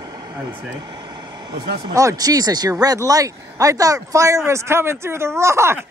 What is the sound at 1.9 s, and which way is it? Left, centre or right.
Speech, centre.